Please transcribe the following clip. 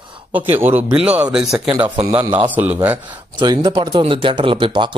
Okay, ஒரு below average second half தான் நான் சொல்லுவேன். ஸோ இந்த படத்தை வந்து தியேட்டரில் போய் பார்க்கலாம்.